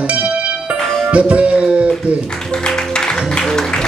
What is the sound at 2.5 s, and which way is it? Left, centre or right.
Music, centre.